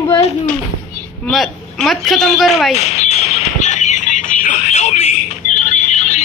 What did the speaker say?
बस मत खत्म करो भाई।